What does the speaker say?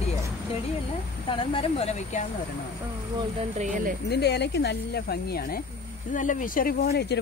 ചെടിയല്ല, തണൽമരം പോലെ വെക്കാവുന്ന ഒരെണ്ണമാണ്. Golden tree അല്ലേ? ഇതിന്റെ ഇലയ്ക്ക് നല്ല ഭംഗിയാണ്. ഇത് നല്ല വിശറി പോലെ ഇച്ചിരി.